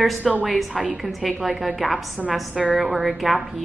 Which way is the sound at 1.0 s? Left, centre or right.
Centre.